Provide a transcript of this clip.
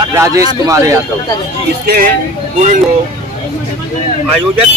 राजेश कुमार यादव। इसके पूर्व आयोजक।